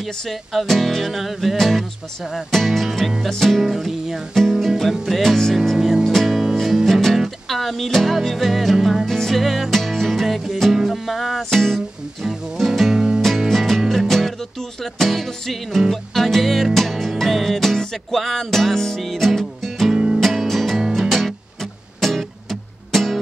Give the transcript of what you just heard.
Se abrían al vernos pasar, perfecta sincronía, un buen presentimiento. Tenerte a mi lado y ver amanecer, siempre quería más contigo. Recuerdo tus latidos y no fue ayer que me dice cuándo ha sido.